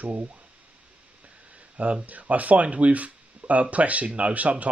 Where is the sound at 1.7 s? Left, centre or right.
Right.